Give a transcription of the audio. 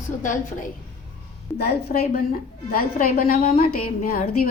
દાલ fry. દાલ fry બનાવવા માટે મેં અડધી.